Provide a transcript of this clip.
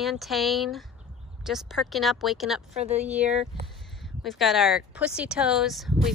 Plantain just perking up, waking up for the year. We've got our Pussytoes.